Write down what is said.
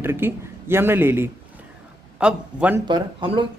की, ये हमने ले ली। अब 1 पर हम लोग।